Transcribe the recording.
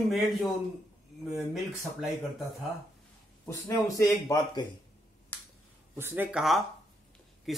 Made जो milk supply करता था, उसने उनसे एक बात कही। उसने कहा कि